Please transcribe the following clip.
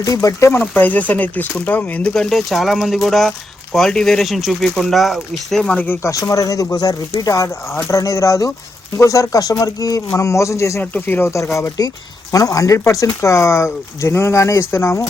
బట్టే మనం ప్రైజెస్ అనేది తీసుకుంటాం. ఎందుకంటే చాలామంది కూడా క్వాలిటీ వేరియేషన్ చూపించకుండా ఇస్తే మనకి కస్టమర్ అనేది ఇంకోసారి రిపీట్ ఆర్డర్ అనేది రాదు. ఇంకోసారి కస్టమర్కి మనం మోసం చేసినట్టు ఫీల్ అవుతారు. కాబట్టి మనం 100% జెన్యున్గానే ఇస్తున్నాము.